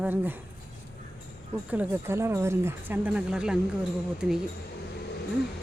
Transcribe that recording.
பாருங்க பூக்களுக்கு கலரை வருங்க. சந்தன கலரில் அங்கே ஒரு பூ பூத்து நிற்கும்.